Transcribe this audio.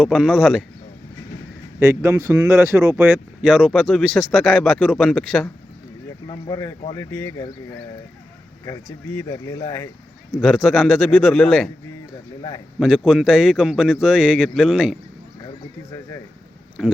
रोपांना झाले. एकदम सुंदर असे रोपं आहेत. या रोपाचं विशेषता काय बाकी रोपांपेक्षा? एक नंबर आहे, क्वालिटी आहे. घरचे बी धरलेलं आहे. घरचं कांद्याचं बी धरलेलं आहे. बी धरलेलं आहे. म्हणजे कोणत्याही कंपनीचं हे घेतलेलं नाही. घरगुतीच आहे.